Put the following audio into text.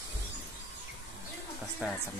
कस्ता छन्।